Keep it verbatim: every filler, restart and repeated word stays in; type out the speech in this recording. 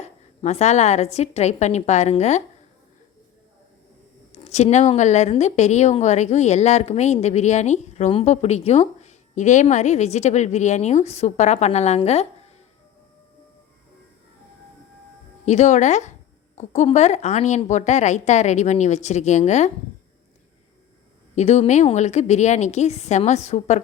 மசாலா அரைச்சி ட்ரை பண்ணி பாருங்கள். சின்னவங்கள்லேருந்து பெரியவங்க வரைக்கும் எல்லாருக்குமே இந்த பிரியாணி ரொம்ப பிடிக்கும். இதே மாதிரி வெஜிடபிள் பிரியாணியும் சூப்பராக பண்ணலாங்க. இதோட குக்கும்பர் ஆனியன் போட்ட ரைத்தா ரெடி பண்ணி வச்சுருக்கேங்க. இதுவுமே உங்களுக்கு பிரியாணிக்கு செம சூப்பர்.